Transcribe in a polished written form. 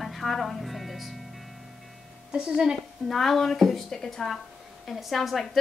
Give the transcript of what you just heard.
And harder on your fingers. This is a nylon acoustic guitar and it sounds like this.